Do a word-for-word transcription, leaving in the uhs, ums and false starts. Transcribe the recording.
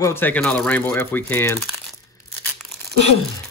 We'll take another rainbow if we can.